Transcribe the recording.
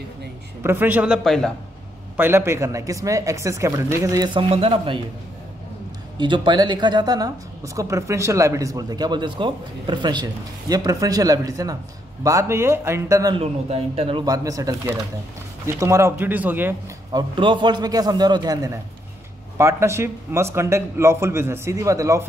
Preferential मतलब पहला पहला पे करना है, किसमें? Excess capital. देखिए ये संबंध है ना अपना, ये जो पहला लिखा जाता है ना उसको प्रेफरेंशियल लाइबिलिटीज बोलते हैं। क्या बोलते हैं इसको? प्रेफरेंशियल। ये प्रेफरेंशियल लाइबिलिटीज है ना। बाद में ये इंटरनल लोन होता है, इंटरनल लोन बाद में सेटल किया जाता है। ये तुम्हारा ऑब्जेक्टिव्स हो गए। और ट्रू और फॉल्स में क्या समझा रहा हूँ, ध्यान देना है। Partnership must conduct lawful business, सीधी बात है, लॉफुल।